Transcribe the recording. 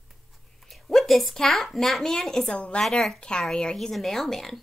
With this cat, Mattman is a letter carrier. He's a mailman.